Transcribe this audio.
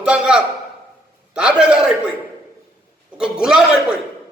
మొత్తంగా తాబేదారు అయిపోయి, ఒక గులాం అయిపోయి.